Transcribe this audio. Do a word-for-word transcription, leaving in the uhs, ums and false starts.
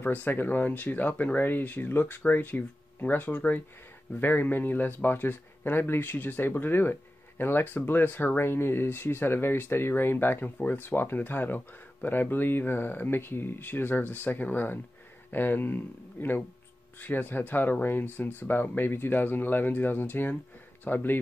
For a second run. She's up and ready. She looks great. She wrestles great. Very many less botches, and I believe she's just able to do it. And Alexa Bliss, her reign is, she's had a very steady reign back and forth, swapping the title. But I believe uh, Mickie, she deserves a second run. And, you know, she hasn't had title reign since about maybe two thousand eleven, two thousand ten. So I believe